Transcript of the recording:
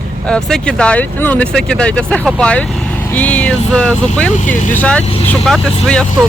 Все кидають, ну не все кидають, а все хапають. І з зупинки біжать шукати свій автобус.